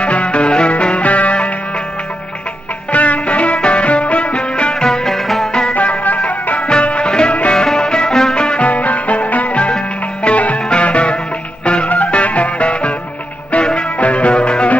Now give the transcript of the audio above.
(no speech)